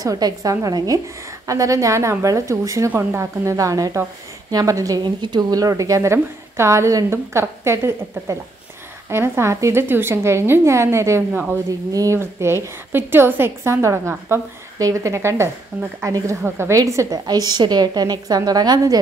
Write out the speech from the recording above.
തൊട്ട് എക്സാം തുടങ്ങി. അന്നേരം ഞാൻ അവളെ ട്യൂഷന് കൊണ്ടാക്കുന്നതാണ് കേട്ടോ. ഞാൻ പറഞ്ഞില്ലേ എനിക്ക് ടൂ വീലർ ഓടിക്കാൻ നേരം കാല് രണ്ടും കറക്റ്റായിട്ട് എത്തത്തില്ല. അങ്ങനെ സാത്തിയുടെ ട്യൂഷൻ കഴിഞ്ഞു. ഞാൻ നേരെ ഒന്ന് ഒരുങ്ങി വൃത്തിയായി. പിറ്റേ ദിവസം എക്സാം തുടങ്ങാം. അപ്പം ദൈവത്തിനെ കണ്ട് ഒന്ന് അനുഗ്രഹമൊക്കെ മേടിച്ചിട്ട് ഐശ്വര്യമായിട്ട് തന്നെ എക്സാം തുടങ്ങാമെന്ന് വിചാരിച്ചു.